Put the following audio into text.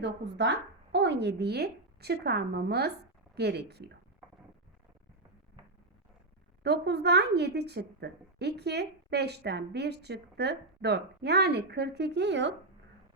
9'dan 17'yi çıkarmamız gerekiyor. 9'dan 7 çıktı 2, 5'ten 1 çıktı 4. Yani 42 yıl.